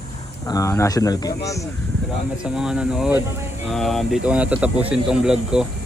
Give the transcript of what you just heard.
National Games. Salamat sa mga nanood. Dito ko na tatapusin tong vlog ko.